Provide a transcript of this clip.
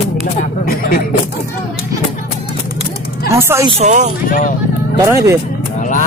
Masa iso? Carane piye?